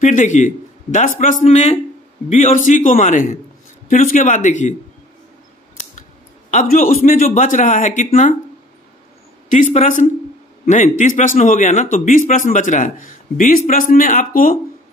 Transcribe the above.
फिर देखिए 10 प्रश्न में बी और सी को मारे हैं। फिर उसके बाद देखिए अब जो उसमें जो बच रहा है कितना, 30 प्रश्न, नहीं 30 प्रश्न हो गया ना, तो 20 प्रश्न बच रहा है। 20 प्रश्न में आपको